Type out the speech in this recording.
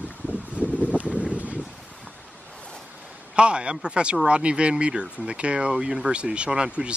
Hi, I'm Professor Rodney Van Meter from the Keio University Shonan Fuji.